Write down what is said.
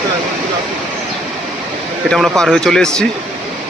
এটা আমরা পার হয়ে চলে এসেছি।